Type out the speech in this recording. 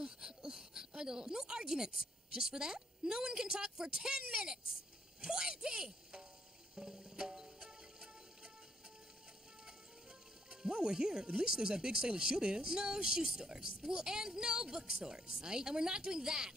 I don't. No arguments. Just for that, no one can talk for 10 minutes. 20! While we're here, at least there's that big sale at Shoebiz. No shoe stores. Well, and no bookstores. And we're not doing that.